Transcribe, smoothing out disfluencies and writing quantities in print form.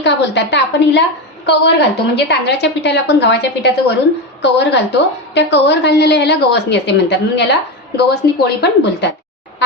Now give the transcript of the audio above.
का बोलतात? तर आपण हिला कवर घालतो, म्हणजे तांदळाच्या पिठाला आपण गव्हाच्या पिठाचं वरून कवर घालतो, त्या कवर घालण्याला ह्याला गवसणी असे म्हणतात, म्हणून याला गवसणी पोळी पण बोलतात.